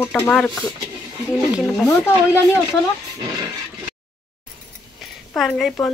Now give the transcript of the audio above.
கூட்டமாக இருக்குது. இன்னைக்கு பாருங்கள், இப்போ.